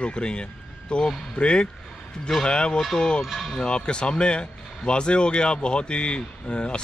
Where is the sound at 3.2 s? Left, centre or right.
Centre.